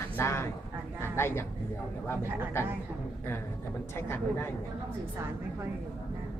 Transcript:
ได้ อ่านได้ อ่านได้อย่างเดียวแต่ว่าหมายถึงว่าการ อ่านได้ค่ะ แต่มันใช้การไม่ได้ไง สื่อสารไม่ค่อยนั่น